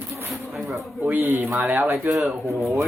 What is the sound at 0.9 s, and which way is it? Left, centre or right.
Speech, right.